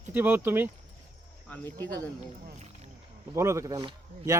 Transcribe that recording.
किती भाऊ तुम्ही? आम्ही तिघ जण भाऊ. बोलवतो का त्यांना या.